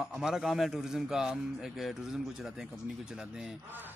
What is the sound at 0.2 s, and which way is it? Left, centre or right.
Speech, centre.